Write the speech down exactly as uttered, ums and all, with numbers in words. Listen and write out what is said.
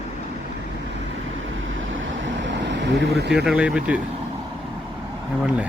ഒരു വൃത്തികെട്ട ക്ലൈമറ്റ്. ഞാൻ പറഞ്ഞില്ലേ.